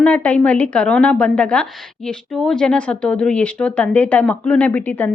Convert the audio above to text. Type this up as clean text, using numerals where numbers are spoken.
ಟೈಮಲ್ಲಿ ಕರೋನಾ ಬಂದಾಗ ಎಷ್ಟೋ ಜನ ಸತ್ತೋದರು, ಎಷ್ಟೋ ತಂದೆ ತಾಯಿ ಮಕ್ಕಳನ್ನ ಬಿಟ್ಟು.